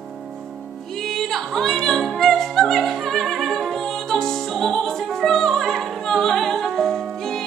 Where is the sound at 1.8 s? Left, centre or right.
Centre.